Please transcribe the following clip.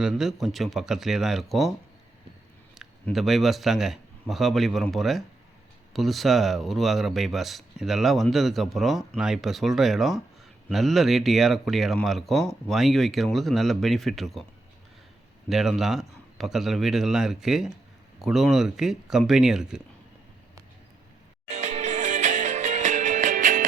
கொஞ்சம் பக்கத்துலேயே தான் இருக்கும். இந்த பைபாஸ் தாங்க மகாபலிபுரம் போகிற புதுசாக உருவாகிற பைபாஸ். இதெல்லாம் வந்ததுக்கப்புறம் நான் இப்போ சொல்கிற இடம் நல்ல ரேட்டு ஏறக்கூடிய இடமா இருக்கும். வாங்கி வைக்கிறவங்களுக்கு நல்ல பெனிஃபிட் இருக்கும். இந்த இடம்தான். பக்கத்தில் வீடுகள்லாம் இருக்குது, குடோனும் இருக்குது, கம்பெனியும் இருக்குது.